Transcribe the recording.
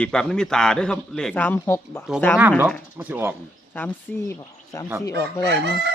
แบบมันมีตาเด้อครับเลข 36บ่ ตัวบ่งามดอกมันสิออก 34บ่34ออกบ่ได้เนาะ